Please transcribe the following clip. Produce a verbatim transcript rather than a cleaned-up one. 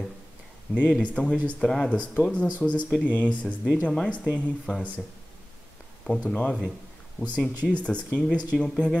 Nele estão registradas todas as suas experiências desde a mais tenra infância. Ponto nove. Os cientistas que investigam pergaminhos.